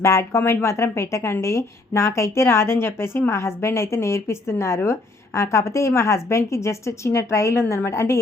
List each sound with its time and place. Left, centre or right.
0.0 s a woman's voice: left